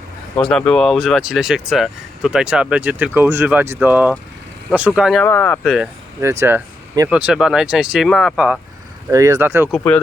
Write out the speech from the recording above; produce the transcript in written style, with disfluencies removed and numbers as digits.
Można było używać, ile się chce. Tutaj trzeba będzie tylko używać do, no, szukania mapy. Wiecie, mnie potrzeba najczęściej mapa. Jest, dlatego kupuję.